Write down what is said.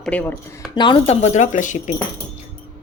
அப்படியே வரும். 450 ரூபா ப்ளஸ் ஷிப்பிங்.